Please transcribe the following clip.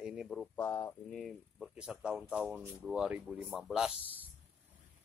Ini berkisar tahun-tahun 2015.